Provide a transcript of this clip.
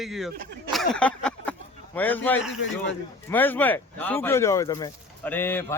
મહેશભાઈ, મહેશભાઈ, શું કહો છો હવે તમે? અરે ભાઈ.